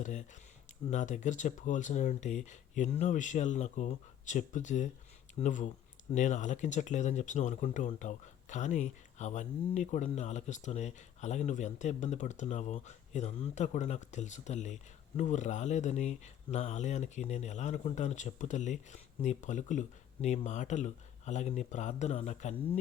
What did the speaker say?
సరే నా దగ్గర చెప్పుకోవాల్సినటువంటి ఎన్నో విషయాలు నాకు చెప్తే నువ్వు నేను ఆలకించట్లేదని చెప్పి నువ్వు అనుకుంటూ ఉంటావు. కానీ అవన్నీ కూడా నేను ఆలకిస్తూనే అలాగే నువ్వు ఎంత ఇబ్బంది పడుతున్నావో ఇదంతా కూడా నాకు తెలుసు తల్లి. నువ్వు రాలేదని నా ఆలయానికి నేను ఎలా అనుకుంటాను చెప్పు తల్లి. నీ పలుకులు, నీ మాటలు, అలాగే నీ ప్రార్థన నాకు అన్నీ.